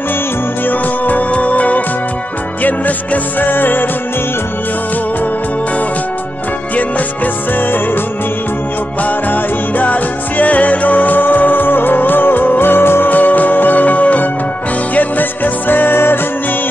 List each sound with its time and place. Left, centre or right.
0.7 s music: left
7.5 s music: left
9.0 s music: left
13.1 s music: left